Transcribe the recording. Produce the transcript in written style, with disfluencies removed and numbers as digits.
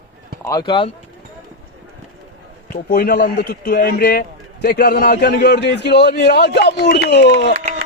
Hakan top oyun alanında tuttu Emre. Tekrardan Hakan'ı gördü, etkili olabilir. Hakan vurdu.